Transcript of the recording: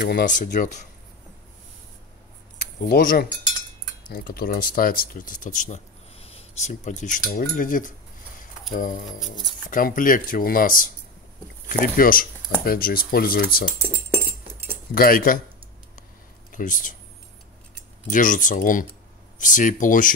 У нас идет ложе, на которое он ставится, то есть достаточно симпатично выглядит. В комплекте у нас крепеж, опять же, используется гайка, то есть держится он всей площадью.